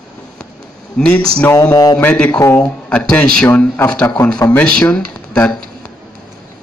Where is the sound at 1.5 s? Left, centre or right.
Left.